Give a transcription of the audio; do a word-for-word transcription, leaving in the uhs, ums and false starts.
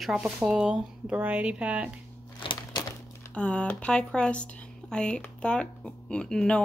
Tropical variety pack. Uh, pie crust. I thought, no.